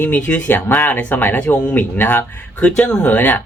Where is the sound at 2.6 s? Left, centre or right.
Centre.